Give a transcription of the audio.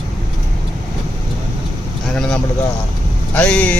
അങ്ങനെ നമ്മളിതാ.